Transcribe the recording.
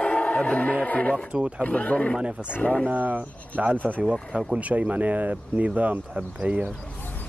تحب الماء في وقته، تحب الظل معناها في السخانه، العلفه في وقتها، كل شيء معناها بنظام تحب هي.